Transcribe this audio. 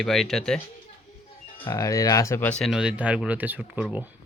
বাড়িটাতে, আর এর আশেপাশে নদীর ধারগুলোতে শ্যুট করব।